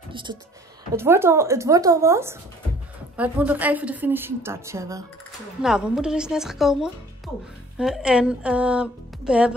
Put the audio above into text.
Dus het wordt al wat. Maar het moet nog even de finishing touch hebben. Nou, mijn moeder is net gekomen. Oh. En we hebben.